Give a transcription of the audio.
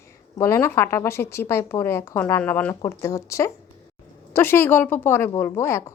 বলে না, ফাটা বাঁশের চিপায় পড়ে এখন রান্নাবান্না করতে হচ্ছে। তো সেই গল্প পরে বলবো। এখন।